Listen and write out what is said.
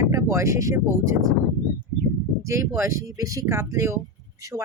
একটা বয়সে এসে পৌঁছেছি, যেই বয়সে বেশি কাঁদলেও।